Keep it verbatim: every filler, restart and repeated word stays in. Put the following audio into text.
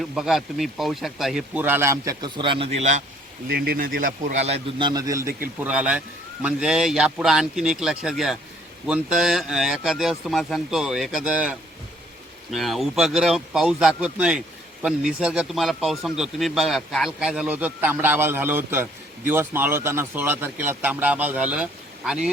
बघा, तुम्ही पाहू शकता, हे पूर आला आमच्या कसुरा नदीला, लेंडी नदीला पूर आलाय, दुधना नदीला देखील पूर आलाय. म्हणजे यापुढं आणखीन एक लक्षात घ्या, कोणतं अं, एखाद्या वेळेस तुम्हाला सांगतो, एखादं अं, उपग्रह पाऊस दाखवत नाही, पण निसर्ग तुम्हाला पाऊस सांगतो. तुम्ही बघा, काल काय झालं होतं? तांबडा आभाळ झालं होतं. दिवस मावळताना सोळा तारखेला तांबडा आभाळ झालं आणि.